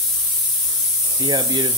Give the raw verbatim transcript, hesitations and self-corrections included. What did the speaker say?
See how beautiful.